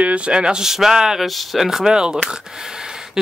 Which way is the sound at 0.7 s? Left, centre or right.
Centre.